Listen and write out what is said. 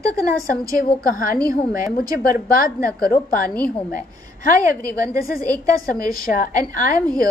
तक ना समझे वो कहानी हूँ मैं, मुझे बर्बाद न करो पानी हूँ मैं। Hi everyone, this is Ekta Sameer Shah and I am here.